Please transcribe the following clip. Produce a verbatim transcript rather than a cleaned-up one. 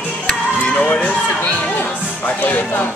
Do you know what it is? It's a game. I play it.